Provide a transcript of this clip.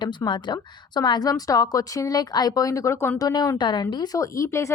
Items మాత్రం. So maximum stock వచ్చింది, like అయిపోయింది కూడా, కొంటూనే ఉంటారండి. సో ఈ ప్లేస్.